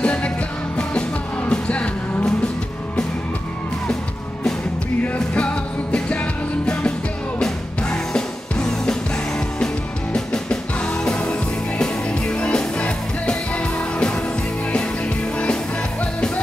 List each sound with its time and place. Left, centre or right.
0.0 s music: left
1.4 s music: centre
5.0 s music: left
10.1 s music: centre
15.3 s music: centre